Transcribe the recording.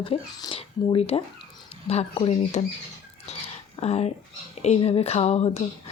মুড়িটা ভাগ করে নিতাম আর এইভাবে খাওয়া হতো।